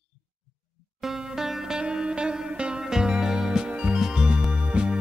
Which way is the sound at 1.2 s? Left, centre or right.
Centre.